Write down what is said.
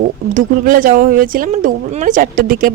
দুপুরবেলা যাওয়া ভেবেছিলাম, দুপুর মানে 4টার দিকে।